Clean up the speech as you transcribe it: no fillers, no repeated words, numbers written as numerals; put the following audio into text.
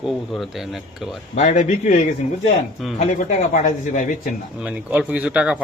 কবুতর দেন একেবারে। ভাই এটা বিক্রি হয়ে গেছেন বুঝছেন, খালি করে টাকা পাঠাই দিছি ভাই, বেচছেন না। মানে অল্প কিছু টাকা।